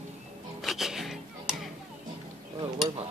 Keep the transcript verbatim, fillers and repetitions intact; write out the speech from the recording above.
Oh, where am I?